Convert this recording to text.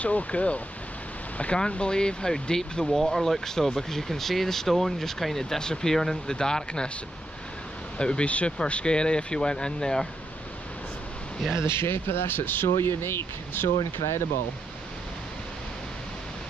So cool. I can't believe how deep the water looks though, because you can see the stone just kind of disappearing into the darkness. It would be super scary if you went in there. Yeah, the shape of this, it's so unique and so incredible.